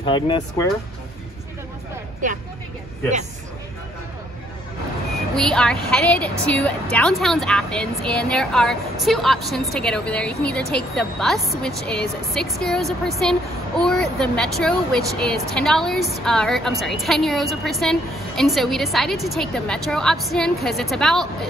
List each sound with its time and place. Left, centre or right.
0.0 s speech: centre
5.1 s a woman's voice: centre